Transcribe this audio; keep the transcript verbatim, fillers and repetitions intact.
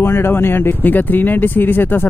Hundred అవనివ్వండి, ఇంకా three ninety series అయితే అసలు.